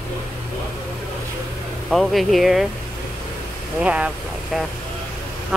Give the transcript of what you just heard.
Over here, they have like a